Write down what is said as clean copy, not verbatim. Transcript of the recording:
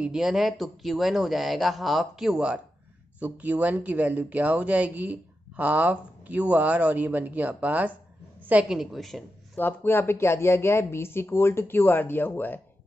Median है तो QN हो जाएगा half QR। सो QN की वैल्यू क्या हो जाएगी, हाफ QR, और ये बन गई हमारे पास सेकंड इक्वेशन। तो आपको यहाँ पे क्या दिया गया है, BC equal to QR दिया हुआ है।